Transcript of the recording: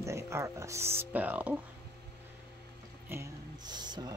They are a spell. And so